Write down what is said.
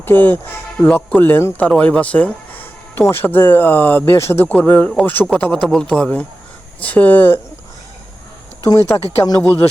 কে lock করলেন, তার wife আছে, তোমার সাথে বিয়ের সাথে করবে, অবশ্য কথাবার্তা বলতে হবে। সে তুমি তাকে কেমনে বুঝবে?